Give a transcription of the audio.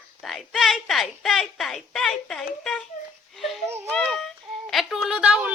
তাই তাই তাই তাই তাই তাই তাই তাই। একটু উলু দাও।